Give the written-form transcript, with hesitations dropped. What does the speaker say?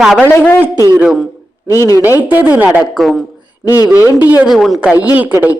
கவலைகள் தீரும். நீ நினைத்தது நடக்கும். நீ வேண்டியது உன் கையில் கிடைக்கும்.